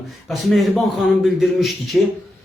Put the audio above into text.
Bəs Mehriban xanım bildirmişdi ki,